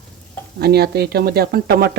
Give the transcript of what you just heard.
आणि आता याच्यामध्ये आपण टमाटर.